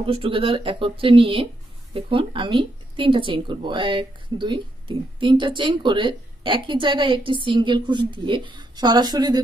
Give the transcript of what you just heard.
ক্রোশ together একত্রে নিয়ে দেখুন আমি তিনটা চেইন করব, 1 2 3, তিনটা চেইন করে একই জায়গায় একটি সিঙ্গেল ক্রোশ দিয়ে সরাসরি।